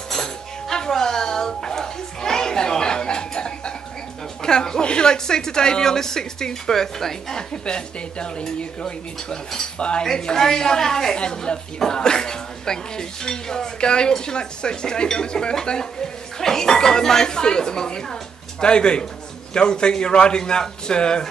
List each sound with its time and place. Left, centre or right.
0.1 s music: centre
4.4 s speech: left
7.3 s speech: left
9.8 s speech: left
10.1 s speech: left
11.1 s speech: left